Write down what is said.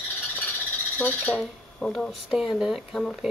Okay. Well, don't stand in it. Come up here.